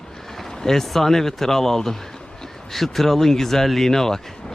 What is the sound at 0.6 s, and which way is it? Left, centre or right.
Speech, centre.